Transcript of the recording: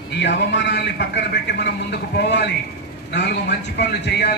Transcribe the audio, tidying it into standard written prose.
ఈ అవమానాల్ని పక్కన పెట్టి మనం ముందుకు పోవాలి, నాలుగు మంచి పనులు చేయాలి.